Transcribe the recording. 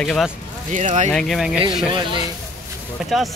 के पास ये भाई महंगे महंगे 50।